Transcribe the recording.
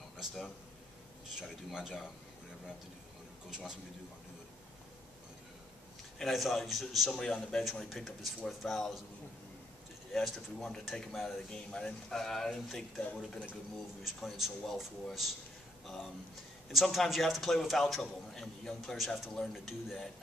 Rest up, just try to do my job. Whatever I have to do, whatever coach wants me to do, I'll do it. And I thought somebody on the bench when he picked up his fourth foul asked if we wanted to take him out of the game. I didn't think that would have been a good move. He was playing so well for us. And sometimes you have to play with foul trouble, and young players have to learn to do that.